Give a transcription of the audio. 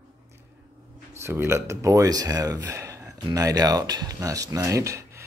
So we let the boys have a night out last night.